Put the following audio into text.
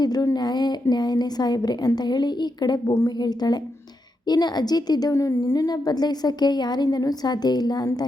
ಇದ್ರು ನ್ಯಾಯ ನ್ಯಾಯನೇ ಸಾಹೇಬ್ರೆ ಅಂತ ಹೇಳಿ ಈ ಕಡೆ ಭೂಮಿ ಹೇಳ್ತಾಳೆ. ಇನ್ನು ಅಜಿತ್ ಇದ್ದವನು ನಿನ್ನನ್ನು ಬದಲಾಯಿಸೋಕ್ಕೆ ಯಾರಿಂದನೂ ಸಾಧ್ಯ ಇಲ್ಲ ಅಂತ.